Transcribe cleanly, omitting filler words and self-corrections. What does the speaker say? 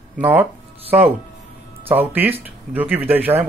North, south, south east जो कि विदिशाएं।